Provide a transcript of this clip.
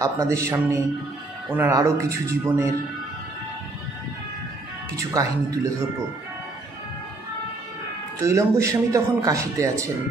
আপনাদের সামনে ওনার আরও কিছু জীবনের কিছু কাহিনী তুলে ধরব। ত্রৈলঙ্গ স্বামী তখন কাশীতে আছেন।